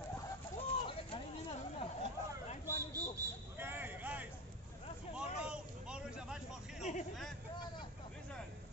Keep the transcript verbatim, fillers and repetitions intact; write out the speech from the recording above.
Okay, guys. Tomorrow, tomorrow is a match for heroes, eh? Listen.